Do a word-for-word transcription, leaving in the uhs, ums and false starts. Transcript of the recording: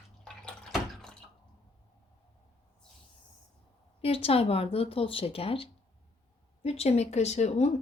bir çay bardağı toz şeker, üç yemek kaşığı un.